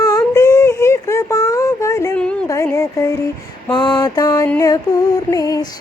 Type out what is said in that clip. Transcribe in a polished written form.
ദേഹി കൃപാവലംബനകരി മാതാന്നപൂർണേശ്വരി.